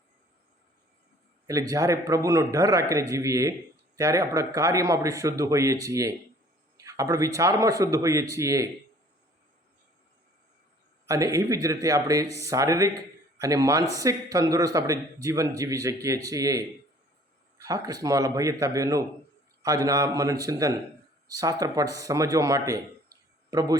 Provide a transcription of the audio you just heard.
એટલે જ્યારે પ્રભુનો ડર રાખીને જીવીએ ત્યારે આપણા કાર્યમાં આપણે શુદ્ધ હોઈએ છીએ, આપણા વિચારમાં શુદ્ધ હોઈએ છીએ અને એવી જ રીતે આપણે શારીરિક અને માનસિક તંદુરસ્ત આપણે જીવન જીવી શકીએ છીએ. હા, ખ્રિસ્તમાં ભાઈ તથા બહેનો, આજના મનન ચિંતન શાસ્ત્રપાઠ સમજવા માટે પ્રભુ.